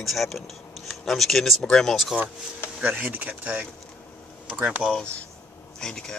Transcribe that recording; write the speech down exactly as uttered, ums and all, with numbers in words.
Things happened. No, I'm just kidding. This is my grandma's car. I got a handicap tag. My grandpa's handicap.